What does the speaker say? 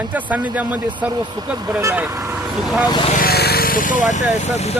त्यांच्या सान्निध्यामध्ये सर्व सुखच भरेल आहे. सुख वाटे ऐसा.